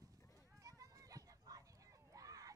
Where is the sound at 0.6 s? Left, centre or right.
Right.